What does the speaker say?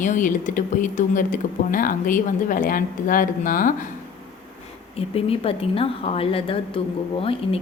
இழுத்துட்டு போய் தூங்குறதுக்கு போனேன். அங்கேயும் வந்து விளையாண்டுட்டு தான் இருந்தான். எப்பயுமே பார்த்திங்கன்னா ஹாலில் தான் தூங்குவோம். இன்றைக்கி.